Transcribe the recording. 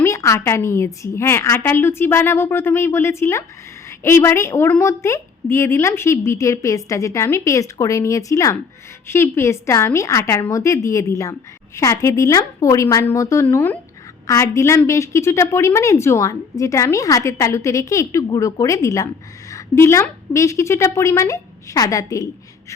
আমি আটা নিয়েছি। হ্যাঁ, আটার লুচি বানাবো প্রথমেই বলেছিলাম। এইবারে ওর মধ্যে দিয়ে দিলাম সেই বিটের পেস্টটা, যেটা আমি পেস্ট করে নিয়েছিলাম, সেই পেস্টটা আমি আটার মধ্যে দিয়ে দিলাম। সাথে দিলাম পরিমাণ মতো নুন, আর দিলাম বেশ কিছুটা পরিমাণে জোয়ান, যেটা আমি হাতের তালুতে রেখে একটু গুঁড়ো করে দিলাম। দিলাম বেশ কিছুটা পরিমাণে সাদা তেল।